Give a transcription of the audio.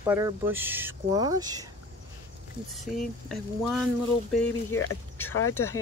Butterbush squash. You can see I have one little baby here. I tried to